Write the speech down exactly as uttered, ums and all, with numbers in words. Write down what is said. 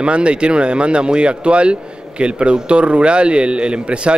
Demanda y tiene una demanda muy actual que el productor rural y el, el empresario.